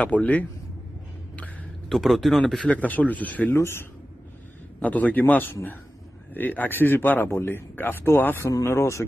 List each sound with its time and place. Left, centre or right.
0.0 s a man's voice: left
1.9 s speech: centre
2.7 s a man's voice: left
3.5 s speech: left
4.8 s a man's voice: left
8.6 s speech: left